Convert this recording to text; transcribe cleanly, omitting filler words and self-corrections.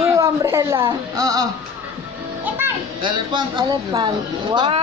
Umbrella. Oo. Elephant. Elephant. Wow.